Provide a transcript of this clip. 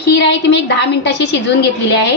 खीर आहे ती मी एक 10 मिनिटाशी शिजवून घेतलेली आहे.